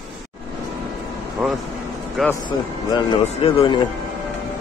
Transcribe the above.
Вот, кассы дальнего следования.